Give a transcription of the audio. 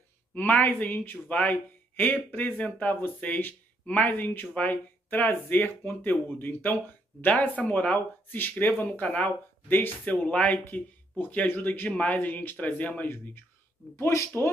mais a gente vai representar vocês, mais a gente vai trazer conteúdo. Então, dá essa moral, se inscreva no canal, deixe seu like, porque ajuda demais a gente trazer mais vídeos. Postou